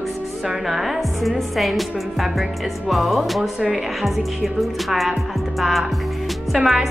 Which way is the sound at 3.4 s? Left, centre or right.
Centre.